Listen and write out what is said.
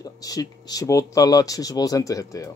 15달러 75센트 했대요.